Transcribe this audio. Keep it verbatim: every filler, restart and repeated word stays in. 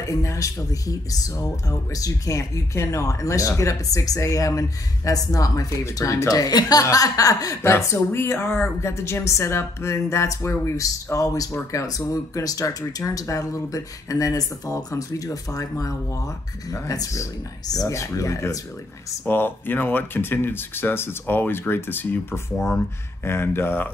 In Nashville, the heat is so out. You can't, you cannot, unless Yeah. you get up at six A M, and that's not my favorite time of Tough. day. Yeah. Yeah. But so we are, we got the gym set up, and that's where we always work out. So we're gonna start to return to that a little bit. And then as the fall comes, we do a five mile walk. Nice. That's really nice. yeah, That's really good. yeah, That's really nice. Well, you know what? Continued success. It's always great to see you perform. And, uh,